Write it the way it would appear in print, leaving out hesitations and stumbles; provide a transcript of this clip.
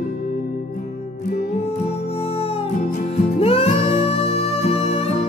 (no speech)